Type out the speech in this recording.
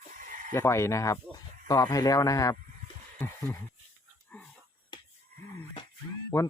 อย่าปล่อยนะครับ ตอบให้แล้วนะครับ วน